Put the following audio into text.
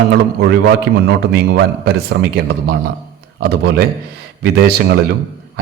ഒഴിവാക്കി മുന്നോട്ട് നീങ്ങുവാൻ പരിശ്രമിക്കേണ്ടതുമാണ്. അതുപോലെ വിദേശങ്ങളിലും